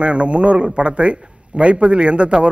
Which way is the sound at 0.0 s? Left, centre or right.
Right.